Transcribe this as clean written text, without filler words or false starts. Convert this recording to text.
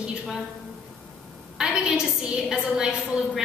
Hirwa. I began to see as a life full of